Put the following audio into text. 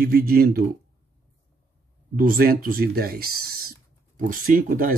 Dividindo 210 por 5 dá